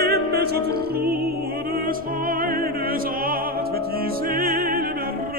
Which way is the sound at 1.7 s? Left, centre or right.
Right.